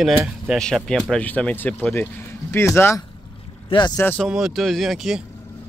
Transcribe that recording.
Né? Tem a chapinha para justamente você poder pisar, ter acesso ao motorzinho aqui.